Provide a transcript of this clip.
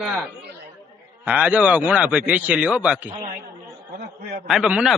હા, જો ગુણાભાઈ સ્પેશિયલી હો બાકી. હા, પણ મુના.